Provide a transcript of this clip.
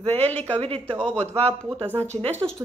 Velika, vidite ovo dva puta, znači nešto što